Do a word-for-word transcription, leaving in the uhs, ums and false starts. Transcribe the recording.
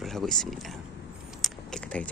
하고 있습니다. 깨끗하게.